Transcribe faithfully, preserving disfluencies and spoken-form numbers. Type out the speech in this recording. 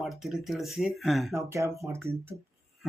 ಮಾಡ್ತೀರಿ ತಿಳಿಸಿ, ಹಾಂ. ನಾವು ಕ್ಯಾಂಪ್ ಮಾಡ್ತೀವಿ ಅಂತ.